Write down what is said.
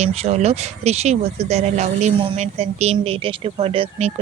Game షోలో Rishi Vasudhara lovely moments and team latest photos మీకు.